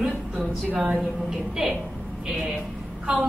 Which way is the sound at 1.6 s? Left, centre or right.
Centre.